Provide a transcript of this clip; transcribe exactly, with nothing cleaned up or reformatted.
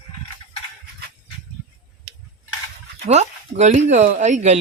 Wop, galing oh. Ay, galing.